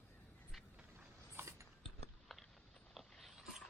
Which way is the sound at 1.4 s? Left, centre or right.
Right.